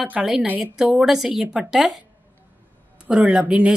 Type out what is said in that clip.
கலை நயத்தோடு செய்யப்பட்ட பொருள் அப்படின்னே.